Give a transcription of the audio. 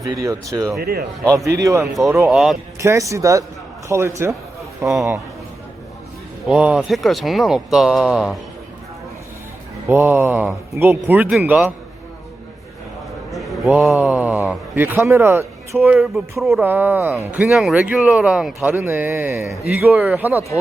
Video too. Video. 아, video and photo. 아, can I see that color too? 어. 와, 색깔 장난 없다. 와, 이거 골드인가? 와, 이 카메라 12 프로랑 그냥 regular랑 다르네. 이걸 하나 더.